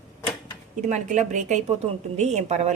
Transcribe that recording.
ఇది మనకి ఇలా బ్రేక్ అయిపోతూ ఉంటుంది, ఏం పర్వాలేదు.